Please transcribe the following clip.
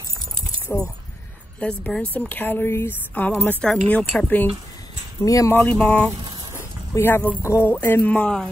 So let's burn some calories. I'm gonna start meal prepping. Me and Molly Mom, we have a goal in mind.